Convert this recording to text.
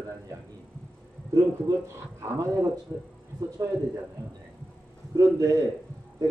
일어나는 양이. 그럼 그걸 다 감안해서 쳐야 되잖아요. 네. 그런데.